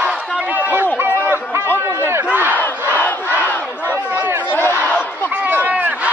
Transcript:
Down in court. I want them doing.